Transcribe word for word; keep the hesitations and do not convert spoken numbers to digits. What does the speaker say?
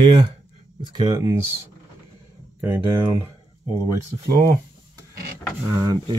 Here with curtains going down all the way to the floor, and